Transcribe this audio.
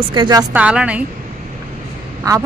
काही जास्त आला नाही. आभाळ.